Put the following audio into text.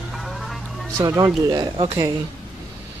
So don't do that. Okay.